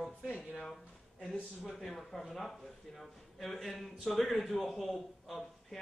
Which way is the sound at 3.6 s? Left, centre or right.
Centre.